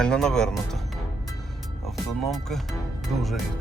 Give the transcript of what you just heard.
Навернуто. Автономка дуже рідко.